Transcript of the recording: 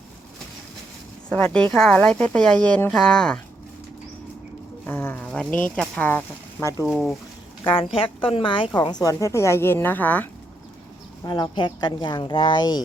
สวัสดีค่ะไร่เพชรพญาเย็นค่ะ วันนี้จะพามาดูการแพ็คต้นไม้ของสวนเพชรพญาเย็นนะคะ ว่าเราแพ็คกันอย่างไร